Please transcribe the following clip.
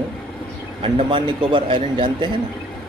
Andaman Nicobar island जानते हैं ना?